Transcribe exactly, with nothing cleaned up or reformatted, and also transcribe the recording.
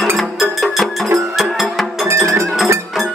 (no speech)